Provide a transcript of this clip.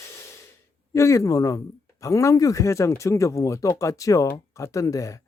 여기 뭐는 박남규 회장 증조부모 똑같지요. 같던데.